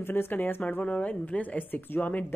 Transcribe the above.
Infinix का नया smartphone आ रहा है इन्फिनिक्स S6, जो हमें।